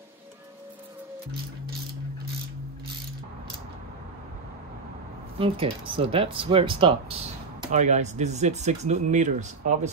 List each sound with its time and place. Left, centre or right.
5.4 s speech: centre